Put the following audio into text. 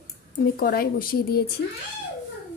আমি কড়াই বসিয়ে দিয়েছি।